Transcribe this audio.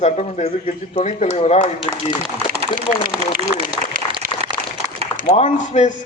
சட்டமன்ற எதிர்க்கட்சி துணைத் தலைவராக இன்றைக்கு திருமங்கலம் தொகுதியில் மான்ஸ்பேஸ்.